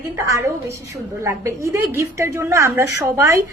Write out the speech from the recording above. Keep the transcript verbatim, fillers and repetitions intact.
কিন্তু আরো বেশি সুন্দর লাগবে। ঈদের গিফটের জন্য আমরা সবাই।